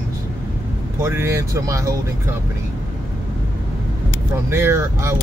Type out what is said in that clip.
Put it into my holding company. From there, I